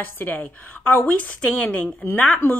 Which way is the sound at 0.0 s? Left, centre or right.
Left.